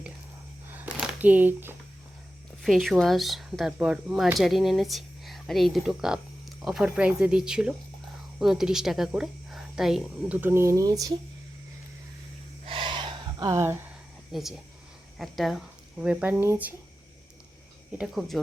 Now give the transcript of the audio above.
Cake, face wash, তারপর margarine এনেছি। আর এই দুটো কাপ অফার প্রাইসে দিচ্ছিল 29 টাকা করে, তাই দুটো নিয়ে নিয়েছি। আর এই যে একটা ওয়েপার নিয়েছি, এটা খুব জরুরি।